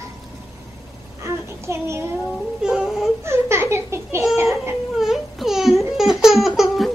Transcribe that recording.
Can you? No. I can't.